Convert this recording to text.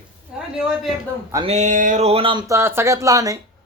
एकदम. आणि रोहन आमचा सगळ्यात लहान आहे.